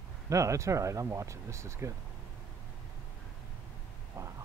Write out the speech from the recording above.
No, that's all right. I'm watching. This is good. Wow.